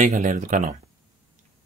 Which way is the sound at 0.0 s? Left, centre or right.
Right.